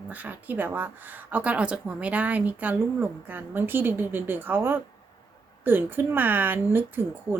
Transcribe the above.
นะคะ ที่แบบว่าเอาการออกจากหัวไม่ได้ มีการลุ่มหลงกัน บางทีดึกๆดื่นๆเขาก็ ตื่นขึ้นมานึกถึงคุณ